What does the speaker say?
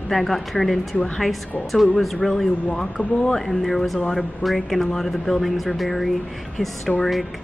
That got turned into a high school. So it was really walkable, and there was a lot of brick, and a lot of the buildings were very historic.